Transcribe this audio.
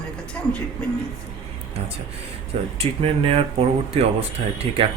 কাছে আমি ট্রিটমেন্ট নিয়েছি। আচ্ছা, তো ট্রিটমেন্ট নেওয়ার পরবর্তী অবস্থায় ঠিক এখন।